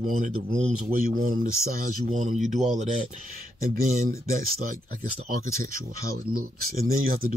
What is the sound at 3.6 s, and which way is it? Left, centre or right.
Speech, right.